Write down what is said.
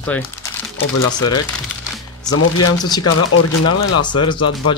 Tutaj owy laserek. Zamówiłem, co ciekawe, oryginalny laser za